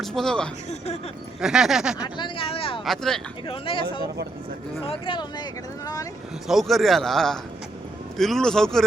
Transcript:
తడిసిపోతావుగా. అట్లని కాదుగా. అట్లే. ఇక్కడ ఉన్నాయి కదా సౌకర్యాలు ఉన్నాయి ఇక్కడ తినడాలి. సౌకర్యాలా? తెలుగులో సౌకర్యాలు.